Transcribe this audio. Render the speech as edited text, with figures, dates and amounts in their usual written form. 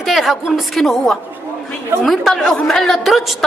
دايرها قول مسكين هو، ومين طلعوهم على الدرج.